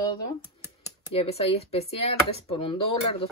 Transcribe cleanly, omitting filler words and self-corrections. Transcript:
Todo. Ya ves ahí especial, 3 por $1, 2.